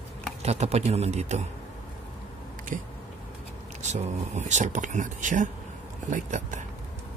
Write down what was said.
Tatapat nyo naman dito. Okay? So, isalpak lang natin siya. Like that.